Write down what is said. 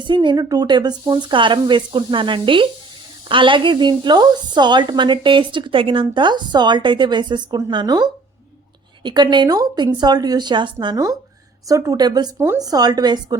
నేను 2 table spoons కారం వేసుకుంటున్నానండి. అలాగే దీంట్లో సాల్ట్ మన టేస్ట్కి తగినంత సాల్ట్ అయితే వేసేసుకుంటున్నాను. ఇక్కడ నేను pink salt use చేస్తున్నాను. So 2 tablespoons salt వేసుకున్నాను.